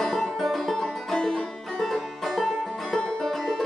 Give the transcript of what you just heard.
(no speech)